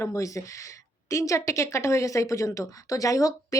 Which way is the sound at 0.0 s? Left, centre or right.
Left.